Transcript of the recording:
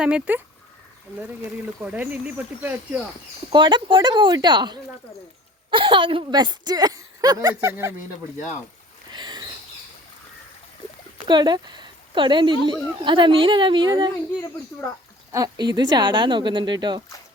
സമയത്ത് അന്നേരം കയറിയുള്ളൂ. കൊടേന്റെ ഇല്ലി പൊട്ടിപ്പോയി. കൊട കൊട പോട്ടോ. ബെസ്റ്റ്. കൊട വെച്ച് എങ്ങനെ മീനെ പിടിക്കാം? കൊടേന്റെ ഇല്ലി. അതാ മീനതാ, മീനതാ. പിടിച്ചുകൂടാ. ഇത് ചാടാൻ നോക്കുന്നുണ്ട് കേട്ടോ.